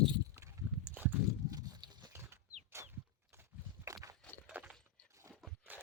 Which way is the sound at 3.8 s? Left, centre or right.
Right.